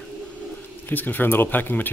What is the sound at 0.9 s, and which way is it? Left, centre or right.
Speech, left.